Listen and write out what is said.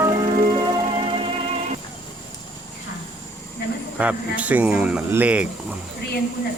ครับซึ่งเลข เรียนคุณ